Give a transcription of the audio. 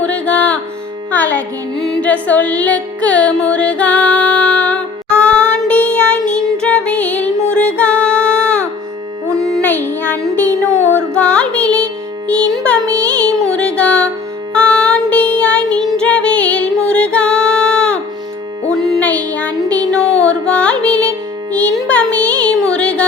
முருகா, அழகென்ற சொல்லுக்கு முருகா. ஆண்டியாய் நின்ற வேல் முருகா, உன்னை அண்டினோர் வாழ்விலே இன்பமே முருகா. ஆண்டியாய் நின்ற வேல் முருகா, உன்னை அண்டினோர் வாழ்விலே இன்பமே முருகா.